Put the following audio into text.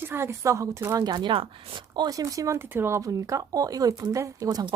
사야겠어 하고 들어간 게 아니라 심심한테 들어가 보니까 이거 예쁜데? 이거 잠깐.